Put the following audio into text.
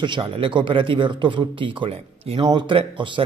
Sociale alle cooperative ortofrutticole. Inoltre, osserva